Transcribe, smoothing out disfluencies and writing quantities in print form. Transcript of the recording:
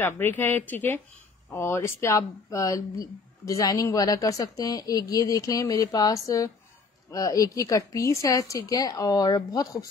Fabric है, ठीक है, और इस पर आप डिज़ाइनिंग वगैरह कर सकते हैं। एक ये देख लें मेरे पास, एक ये कट पीस है, ठीक है, और बहुत खूबसूरत।